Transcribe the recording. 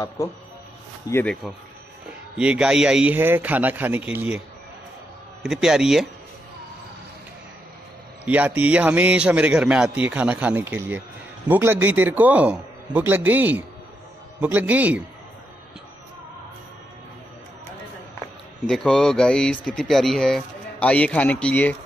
आपको ये देखो, ये गाय आई है खाना खाने के लिए, कितनी प्यारी है। ये आती है, ये हमेशा मेरे घर में आती है खाना खाने के लिए। भूख लग गई तेरे को? भूख लग गई? भूख लग गई? देखो गाइस कितनी प्यारी है, आइए खाने के लिए।